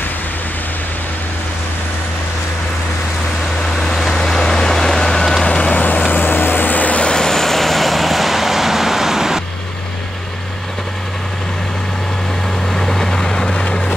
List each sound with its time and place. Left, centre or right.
3.7 s vehicle: centre
5.4 s vehicle: left
5.8 s vehicle: left
7.0 s vehicle: centre
12.7 s vehicle: centre
13.5 s vehicle: left